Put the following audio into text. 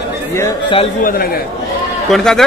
ये सेल्फू अदरक है। कौन सा अदरक?